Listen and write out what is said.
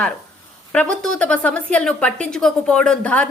ప్రభుత్వం తమ సమస్యలను పట్టించుకోకపోవడం దారుణం.